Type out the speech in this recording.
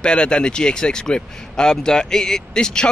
Better than the GXX grip. This chunk.